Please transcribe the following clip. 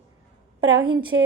ప్రవహించే.